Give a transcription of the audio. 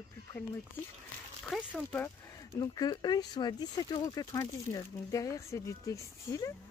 Plus près le motif, très sympa. Donc eux, ils sont à 17,99 €. Donc derrière, c'est du textile.